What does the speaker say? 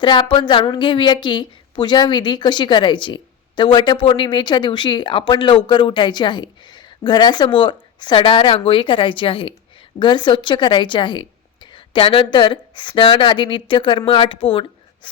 तर आपण जाणून घेऊया की पूजाविधी कशी करायची. तर वटपौर्णिमेच्या दिवशी आपण लवकर उठायचे आहे. घरासमोर सडा रांगोळी करायची आहे. घर स्वच्छ करायचे आहे. त्यानंतर स्नान आदी नित्यकर्म आटपून.